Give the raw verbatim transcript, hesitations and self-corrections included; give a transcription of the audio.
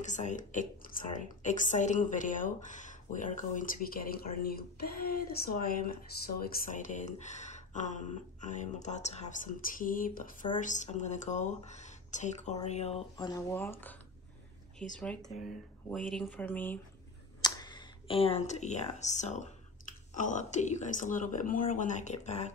Exciting, sorry, exciting video. We are going to be getting our new bed, so I am so excited. Um, I'm about to have some tea, but first I'm gonna go take Oreo on a walk. He's right there waiting for me. And yeah, so I'll update you guys a little bit more when I get back.